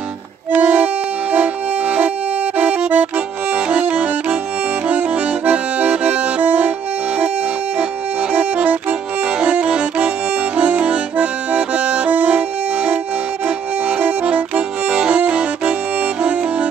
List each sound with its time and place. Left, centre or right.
0.5 s music: right
1.3 s accordion: right
2.5 s music: right
3.9 s accordion: right
8.3 s accordion: right
9.4 s music: right
10.6 s accordion: right
16.2 s music: right